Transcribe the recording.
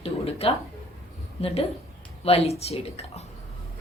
ഇട്ട് കൊടുക്കുക. എന്നിട്ട് വലിച്ചെടുക്കുക.